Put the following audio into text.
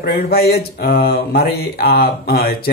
પ્રવીણભાઈએ જ મારી આ.